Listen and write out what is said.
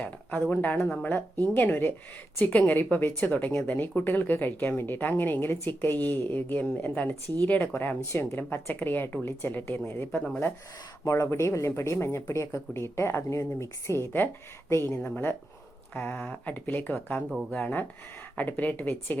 അതുകൊണ്ടാണ് നമ്മൾ ഇങ്ങനൊരു ചിക്കൻ കറി ഇപ്പോൾ വെച്ച് തുടങ്ങിയത് തന്നെ, ഈ കുട്ടികൾക്ക് കഴിക്കാൻ വേണ്ടിയിട്ട്. അങ്ങനെയെങ്കിലും ചിക്കൻ ഈ എന്താണ് ചീരയുടെ കുറേ അംശമെങ്കിലും പച്ചക്കറിയായിട്ട് ഉള്ളിൽ ചെല്ലട്ടെ എന്ന് കരുതി. ഇപ്പം നമ്മൾ മുളകുപൊടി, മല്ലിപ്പൊടി, മഞ്ഞപ്പൊടിയൊക്കെ കൂടിയിട്ട് അതിനെ ഒന്ന് മിക്സ് ചെയ്ത് ഇനി നമ്മൾ അടുപ്പിലേക്ക് വെക്കാൻ പോവുകയാണ്. അടുപ്പിലേക്ക് വെച്ച്.